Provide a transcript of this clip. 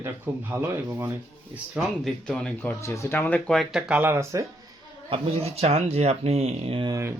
এটা খুব ভালো এবং অনেক স্ট্রং, দেখতে অনেক গর্জিয়াস। এটা আমাদের কয়েকটা কালার আছে। আপনি যদি চান যে আপনি